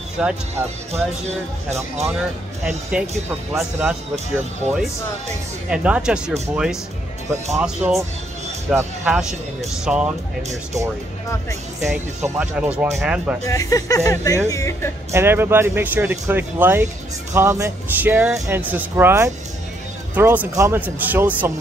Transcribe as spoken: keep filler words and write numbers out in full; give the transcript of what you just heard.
Such a pleasure and an honor. And thank you for blessing us with your voice. Oh, thank you. And not just your voice, but also the passion in your song and your story. Oh, thank you. Thank you so much. I know it's wrong hand, but thank you. Thank you. And everybody, make sure to click like, comment, share, and subscribe. Throw some comments and show some